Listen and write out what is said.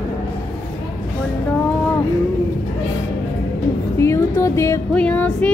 अल्लाह, view तो देखो यहाँ से।